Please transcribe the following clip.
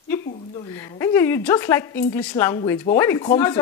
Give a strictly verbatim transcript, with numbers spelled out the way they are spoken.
You people know now. Angel, you just like English language, but when it comes to